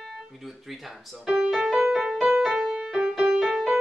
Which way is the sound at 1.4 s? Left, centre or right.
Centre.